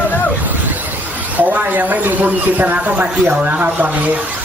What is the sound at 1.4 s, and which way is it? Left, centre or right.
A man's voice, right.